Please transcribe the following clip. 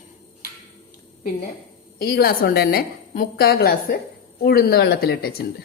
പിന്നെ ഈ ഗ്ലാസ് കൊണ്ട് തന്നെ 3/4 ഗ്ലാസ് ഉഴുന്ന് വെള്ളത്തിലിട്ട് വെച്ചിട്ടുണ്ട്.